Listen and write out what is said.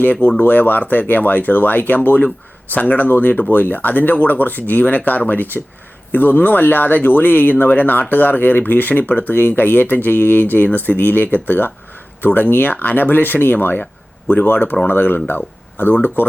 കൊണ്ടുപോയ വാർത്തയൊക്കെ ഞാൻ വായിച്ചത്. വായിക്കാൻ പോലും സങ്കടം തോന്നിയിട്ട് പോയില്ല. അതിന്റെ കൂടെ കുറച്ച് ജീവനക്കാർ മരിച്ച്, ഇതൊന്നുമല്ലാതെ ജോലി ചെയ്യുന്നവരെ നാട്ടുകാർ കയറി ഭീഷണിപ്പെടുത്തുകയും കയ്യേറ്റം ചെയ്യുകയും ചെയ്യുന്ന സ്ഥിതിയിലേക്ക് എത്തുക തുടങ്ങിയ അനഭിലഷണീയമായ ഒരുപാട് പ്രവണതകളുണ്ടാവും. അതുകൊണ്ട്.